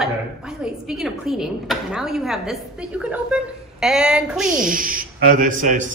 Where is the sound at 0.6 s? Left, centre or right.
Centre.